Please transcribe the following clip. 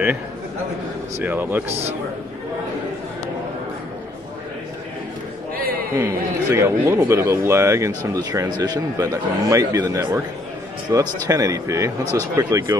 See how that looks. Seeing a little bit of a lag in some of the transition, but that might be the network. So that's 1080p. Let's just quickly go